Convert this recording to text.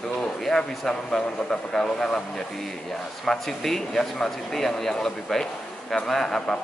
Itu ya bisa membangun Kota Pekalongan lah menjadi ya smart city, ya smart city yang lebih baik, karena.